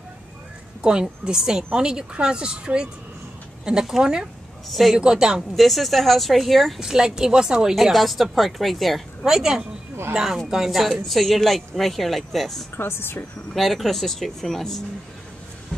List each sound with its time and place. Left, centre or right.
0.8 s a woman's voice: centre
4.6 s speech: centre
4.9 s a woman's voice: centre
5.6 s speech: centre
6.8 s a woman's voice: centre
7.7 s speech: centre
9.3 s a woman's voice: centre
12.7 s speech: left
13.5 s speech: centre